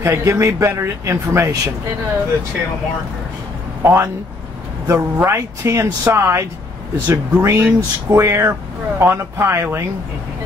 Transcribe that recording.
Okay, give me better information. The channel markers. On the right-hand side is a green square on a piling.